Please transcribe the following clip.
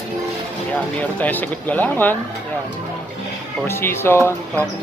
Ayan, meron tayong sagot galaman. Ayan. Four season,